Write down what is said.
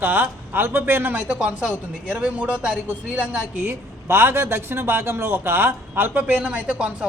అల్పపీడనం అయితే కొనసాగుతుంది. 23వ తారీఖు శ్రీలంకకి బాగా దక్షిణ భాగంలో ఒక అల్పపీడనం అయితే కొనసాగుతుంది.